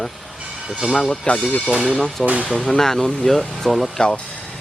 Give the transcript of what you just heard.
แต่ส่วนมากรถเก่าจะอยู่โซนนู้นเนาะโซนข้างหน้านู้นเยอะโซนรถเก่า